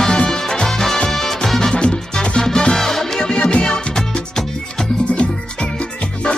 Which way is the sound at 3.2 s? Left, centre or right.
Left.